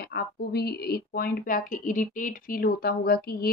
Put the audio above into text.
आपको भी एक पॉइंट पे आके इरिटेट फील होता होगा कि ये।